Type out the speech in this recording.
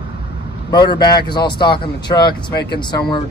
Motor back is all stock on the truck. It's making somewhere